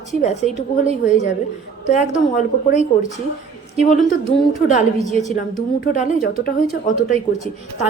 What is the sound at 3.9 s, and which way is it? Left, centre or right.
Speech, left.